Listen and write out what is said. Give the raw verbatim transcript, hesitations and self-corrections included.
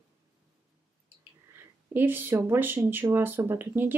И все, больше ничего особо тут не делаю.